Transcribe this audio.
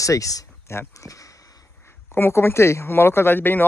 Vocês, né? Como eu comentei, uma localidade bem nova.